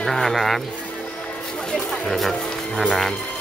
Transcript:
หน้าร้าน นะครับหน้าร้าน